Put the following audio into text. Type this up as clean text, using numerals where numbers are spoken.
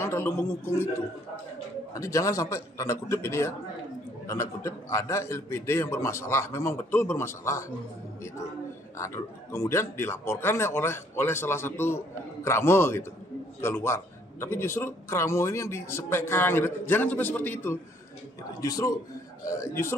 Terlalu mengukung itu. Nanti jangan sampai tanda kutip ini ya, tanda kutip ada LPD yang bermasalah, memang betul bermasalah, gitu. Nah, kemudian dilaporkan ya oleh salah satu krama gitu keluar. Tapi justru kramo ini yang disepekang gitu. Jangan sampai seperti itu. Gitu. Justru.